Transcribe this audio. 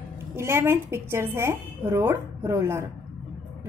11th picture है road roller.